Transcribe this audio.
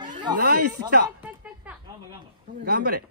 ナイス、来た。頑張れ。